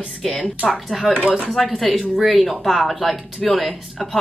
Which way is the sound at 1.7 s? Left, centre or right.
Centre.